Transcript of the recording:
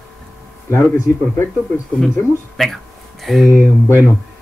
Claro que sí, perfecto, pues comencemos. Venga. Bueno.